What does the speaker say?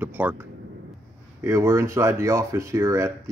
The park. Yeah, we're inside the office here at